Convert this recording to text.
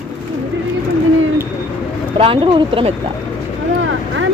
Branded പോലും ഇത്ര മെത്ത.